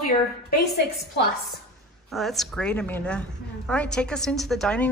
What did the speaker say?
Your basics plus. Oh, that's great, Amanda. All right, take us into the dining